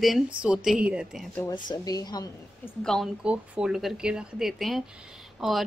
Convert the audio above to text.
दिन सोते ही रहते हैं। तो बस अभी हम इस गाउन को फोल्ड करके रख देते हैं। और।